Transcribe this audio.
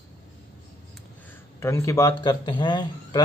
Turn की बात करते हैं।